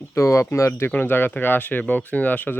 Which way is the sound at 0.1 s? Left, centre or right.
Left.